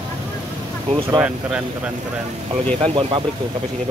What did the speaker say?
Mulus banget. Keren, keren, keren, keren. Kalau jahitan bukan pabrik tuh sampai sini.